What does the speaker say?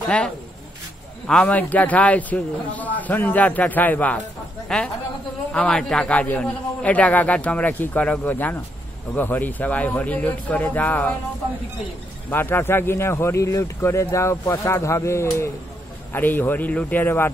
হ্যাঁ, আমার যথায় সন্ধ্যা তথায় বাপ। হ্যাঁ, আমার টাকা দিওনি। এ টাকা তোমরা কি করো গো জানো? ওগো হরি সেবায় হরি লুট করে দাও, বাতাসা কিনে হরি লুট করে দাও, প্রসাদ হবে। আর এই হরি লুটের।